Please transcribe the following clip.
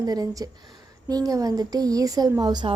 வந்துருந்துச்சு. நீங்கள் வந்துட்டு ஈசல் மாவு.